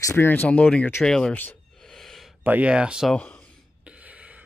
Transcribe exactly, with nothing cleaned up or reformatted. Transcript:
Experience on loading your trailers. But yeah, so.